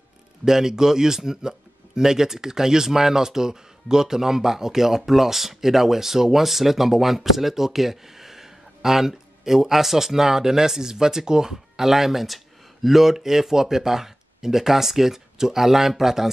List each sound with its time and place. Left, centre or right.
0.5 s a man's voice: centre